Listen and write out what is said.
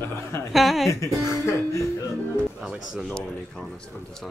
Hi. Alex is a normal new colonist.